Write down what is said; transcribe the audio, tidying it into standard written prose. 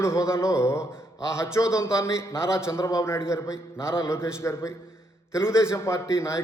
హోదాలో ఆ హత్యోదంతాన్ని నారా చంద్రబాబు నాయుడు గారిపై, నారా లోకేష్ గారిపై, తెలుగుదేశం పార్టీ నాయకులు.